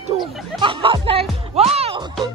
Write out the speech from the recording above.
I was like, wow.